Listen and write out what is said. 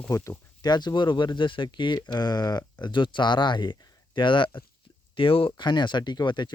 होतो. त्याचबरोबर जसं की जो चारा आहे त्याला ते खाण्यासाठी किंवा त्याची.